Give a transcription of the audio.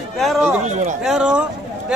13 13।